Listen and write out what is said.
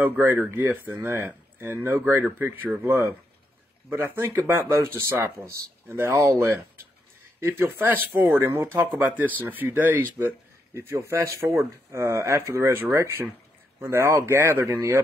No greater gift than that, and no greater picture of love. But I think about those disciples, and they all left. If you'll fast forward, and we'll talk about this in a few days, but if you'll fast forward after the resurrection, when they all gathered in the